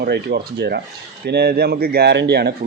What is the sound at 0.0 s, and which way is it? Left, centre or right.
A man's voice, right.